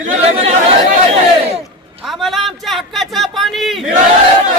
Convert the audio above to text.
आम्हाला आमच्या हक्काचं पाणी.